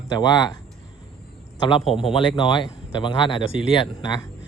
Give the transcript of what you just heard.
แต่ว่า สำหรับผมผมว่าเล็กน้อย แต่บางท่านอาจจะซีเรียสนะ